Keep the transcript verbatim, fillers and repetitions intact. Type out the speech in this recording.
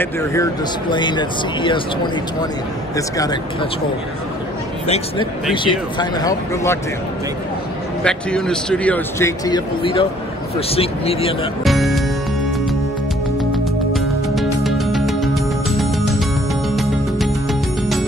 They're here displaying at C E S twenty twenty. It's got to catch hold. Thanks, Nick. Appreciate Thank you. The time and help. Good luck to you. Thank you. Back to you in the studio is J T Ippolito for Sync Media Network.